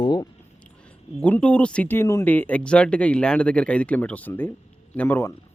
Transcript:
Guntur city నుండి ఎగ్జాక్ట్గా ఈ ల్యాండ్ దగ్గరికి 5 కిలోమీటర్ వస్తుంది. నెంబర్ 1.